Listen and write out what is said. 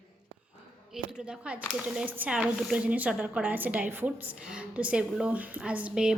এই দুটো দেখো আজকে চলে এসেছে। আরও দুটো জিনিস অর্ডার করা আছে ড্রাই ফ্রুটস, তো সেগুলো আসবে।